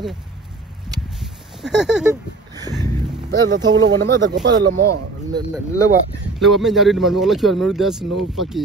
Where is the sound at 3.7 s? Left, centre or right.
Right.